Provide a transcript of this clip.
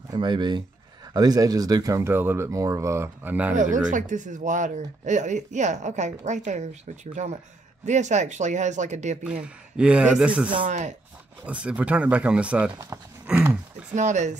It may be. These edges do come to a little bit more of a 90 degree. It looks like this is wider. Yeah, okay, right there is what you were talking about. This actually has like a dip in. Yeah, this is not. Let's see, if we turn it back on this side. It's not as.